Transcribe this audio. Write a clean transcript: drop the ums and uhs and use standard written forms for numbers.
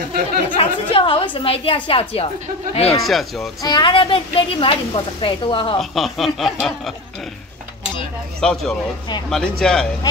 平常吃就好，为什么一定要下酒？没有下酒。哎呀，啊，你欲啉嘛爱啉58度啊吼。烧酒螺，嘛恁遮的。